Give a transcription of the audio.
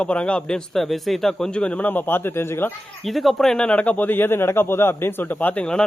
போறாங்க அப்படின்னு விஷயத்த கொஞ்சம் கொஞ்சமா நம்ம பார்த்து தெரிஞ்சுக்கலாம். இதுக்கப்புறம் என்ன நடக்க போகுது, ஏது நடக்க போகுது அப்படின்னு சொல்லிட்டு பாத்தீங்கன்னா.